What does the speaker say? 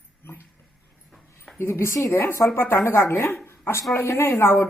ಇದು ಬಿಸಿ ಇದೆ, ಸ್ವಲ್ಪ ತಣ್ಣಗಾಗಲಿ. ಅಷ್ಟರೊಳಗೇನೆ ನಾವು.